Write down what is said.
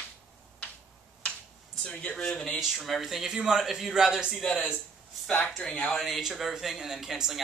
So we get rid of an h from everything. If you'd rather see that as factoring out an h of everything and then canceling